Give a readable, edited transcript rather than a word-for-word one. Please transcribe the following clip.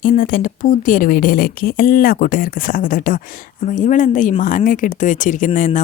ഇന്നത്തെ എന്റെ പുതിയൊരു വീഡിയോയിലേക്ക് എല്ലാ കൂട്ടുകാർക്കും സ്വാഗതം കേട്ടോ. അപ്പോൾ ഇവളെന്താ ഈ മാങ്ങയൊക്കെ എടുത്ത് വെച്ചിരിക്കുന്നതെന്നാ?